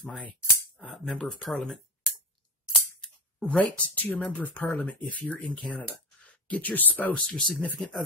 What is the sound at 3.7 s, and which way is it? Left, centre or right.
Speech, left.